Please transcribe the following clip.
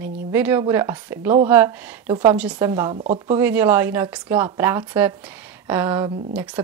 Není. Video bude asi dlouhé, doufám, že jsem vám odpověděla, jinak skvělá práce, jak jste